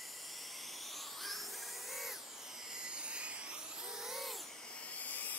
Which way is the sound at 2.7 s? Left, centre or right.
Centre.